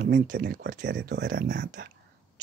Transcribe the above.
Nel quartiere dove era nata.